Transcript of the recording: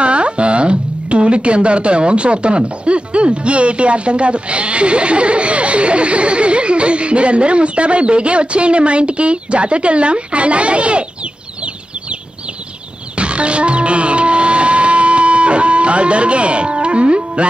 తూలి కింద ఆడతామో అని చూస్తున్నాను. ఏటి అర్థం కాదు. మీరందరూ ముస్తాబాయ్ బేగే వచ్చేయండి మా ఇంటికి, జాతరకి వెళ్దాం. అలాగే. దొరికే.